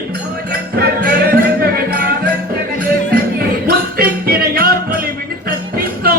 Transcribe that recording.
புத்திக்கிணையார் மொழிவிடு தத்தித்தோ.